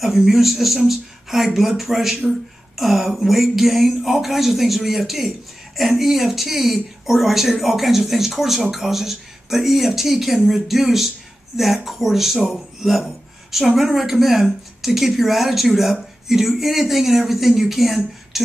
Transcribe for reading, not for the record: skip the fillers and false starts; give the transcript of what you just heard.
Of immune systems, high blood pressure, weight gain, all kinds of things with EFT. And EFT, or I say all kinds of things cortisol causes, but EFT can reduce that cortisol level. So I'm going to recommend to keep your attitude up. You do anything and everything you can to